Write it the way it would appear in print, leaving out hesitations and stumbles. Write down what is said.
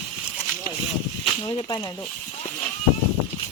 หนูจะไปไหนลูก